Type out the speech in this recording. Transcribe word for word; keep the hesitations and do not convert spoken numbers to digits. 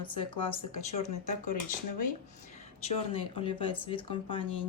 Це класика чорний та коричневий. Чорний олівець від компанії.